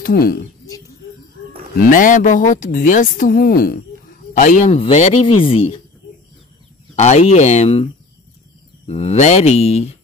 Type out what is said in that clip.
हूँ। मैं बहुत व्यस्त हूँ। I am very busy. I am very।